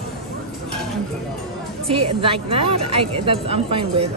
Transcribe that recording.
See, like that, I'm fine with.